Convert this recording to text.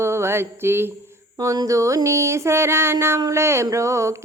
వచ్చి ముందు నీ శరణంలే.